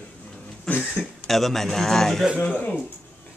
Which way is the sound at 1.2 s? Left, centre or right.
Centre.